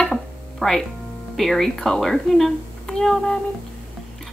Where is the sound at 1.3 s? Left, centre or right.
Centre.